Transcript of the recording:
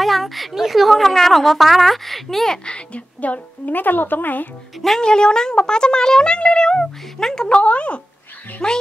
ยังนี่คือห้องทำงานของป๊าป๊านะนี่เดี๋ยวแม่จะหลบตรงไหน นั่งเร็วๆนั่งป๊าป๊าจะมาเร็วนั่งเร็วๆนั่งกับน้อง ไม่